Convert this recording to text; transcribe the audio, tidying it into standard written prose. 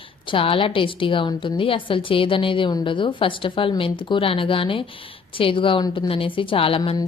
చాలా టేస్టీగా ఉంటుంది, అసలు చేదు అనేది ఉండదు. First of all మెంతికూర అనగానే చేదుగా ఉంటుందనేసి చాలామంది.